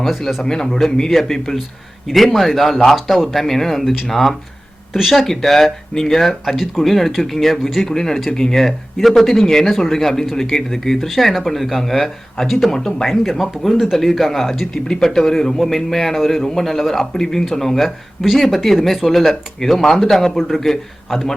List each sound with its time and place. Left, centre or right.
0.0 s speech: centre
0.4 s a man's voice: centre
11.1 s speech: centre
12.7 s a man's voice: centre
13.1 s speech: centre
14.8 s a man's voice: centre
17.8 s speech: centre